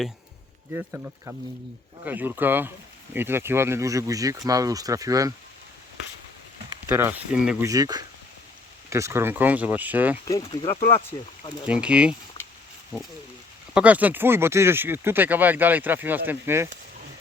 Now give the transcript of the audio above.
Gdzie jest ten od kamieni? Taka dziurka i tu taki ładny duży guzik, mały już trafiłem. Teraz inny guzik. Też z koronką, zobaczcie. Piękny, gratulacje, panie. Dzięki. Pokaż ten twój, bo ty żeś tutaj kawałek dalej trafił następny.